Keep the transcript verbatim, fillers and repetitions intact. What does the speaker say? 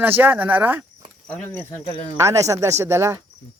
Na siya, nanara? Ano may sandal na? Ana sandal siya dala.